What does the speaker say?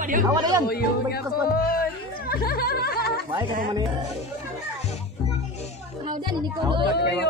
Awa na yan. May ka naman eh. Howda ni Nicole.